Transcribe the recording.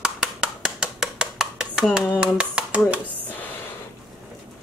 Some spruce.